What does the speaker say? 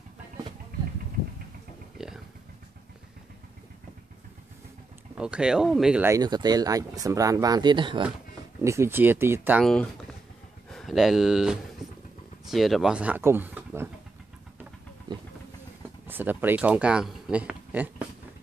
យ៉ា OK អូ មានកន្លែងនោះកតេលអាចសម្រានបានទៀតណាបាទ។ នេះគឺជាទីតាំងដែលជារបស់សហគមន៍បាទ នេះសិតតែព្រៃកោងកាងនេះ។